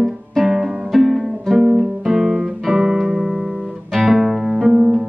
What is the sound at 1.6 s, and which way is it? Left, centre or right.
Guitar, centre.